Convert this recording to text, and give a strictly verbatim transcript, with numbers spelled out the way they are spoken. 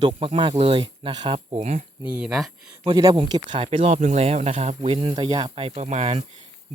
ดกมากๆเลยนะครับผมนี่นะเมื่อที่แล้วผมเก็บขายไปรอบนึงแล้วนะครับ เว้นระยะไปประมาณ